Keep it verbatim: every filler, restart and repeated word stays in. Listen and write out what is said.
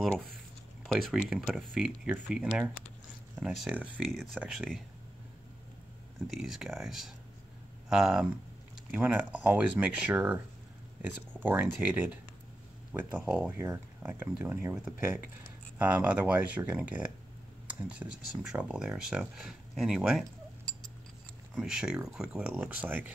Little place where you can put a feet, your feet in there. And I say the feet, it's actually these guys. Um, you wanna always make sure it's orientated with the hole here, like I'm doing here with the pick. Um, otherwise, you're gonna get into some trouble there. So anyway, let me show you real quick what it looks like.